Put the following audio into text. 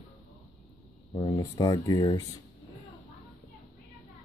We're in the stock gears.